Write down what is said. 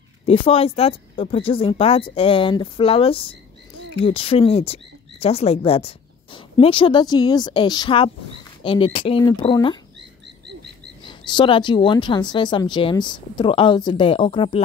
Before I start producing buds and flowers, you trim it just like that. Make sure that you use a sharp and a clean pruner so that you won't transfer some germs throughout the okra plant.